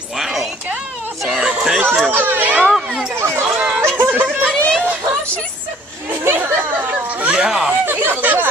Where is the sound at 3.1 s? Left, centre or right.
Right.